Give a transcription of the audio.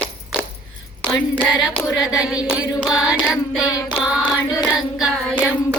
ಪಂಡರಪುರದಲ್ಲಿ ಇರುವನಂತೆ ಪಾಂಡುರಂಗ ಎಂಬ.